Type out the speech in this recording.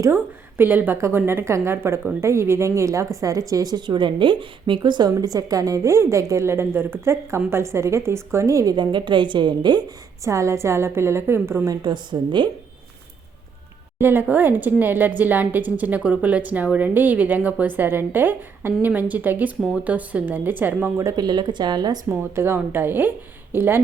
మీరు పిల్లలు బక్కగా ఉన్నారు కంగారు పడకుండా ఈ విధంగా ఇలా ఒకసారి చేసి చూడండి. మీకు సోమిడి చెక్క అనేది దగ్గరలో దొరికితే కంపల్సరీగా తీసుకొని ఈ విధంగా ట్రై చేయండి. చాలా చాలా పిల్లలకు ఇంప్రూవ్మెంట్ వస్తుంది. పిల్లలకు చిన్న ఎలర్జీ లాంటి చిన్న చిన్న కురుపులు వచ్చినా కూడా ఈ విధంగా పోసారంటే అన్నీ మంచి తగ్గి స్మూత్ వస్తుందండి. చర్మం కూడా పిల్లలకు చాలా స్మూత్గా ఉంటాయి. ఇలా.